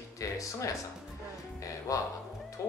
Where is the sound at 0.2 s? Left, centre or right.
Left.